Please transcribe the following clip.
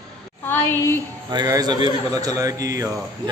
Hi. Hi guys, अभी अभी पता चला है कि।